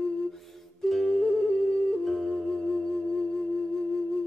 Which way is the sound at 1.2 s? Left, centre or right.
Left.